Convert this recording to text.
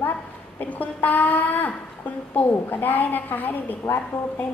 วาดเป็นคุณตา คุณปู่ก็ได้นะคะ ให้เด็กๆวาดรูปได้